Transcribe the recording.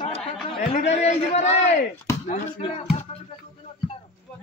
Delivery ହେଇଯିବ ରେ।